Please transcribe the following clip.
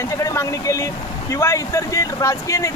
यांच्याकडे मागणी केली किंवा इतर जे राजकीय नेते.